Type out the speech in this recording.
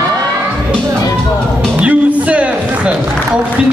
Youssef en finale.